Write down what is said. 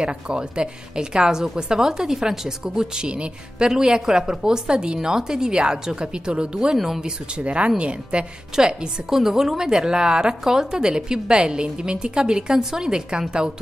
Raccolte. È il caso questa volta di Francesco Guccini. Per lui ecco la proposta di Note di Viaggio, capitolo 2, Non vi succederà niente, cioè il secondo volume della raccolta delle più belle e indimenticabili canzoni del cantautore.